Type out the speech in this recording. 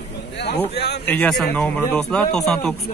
Bu egasi nomeri do'stlar 99.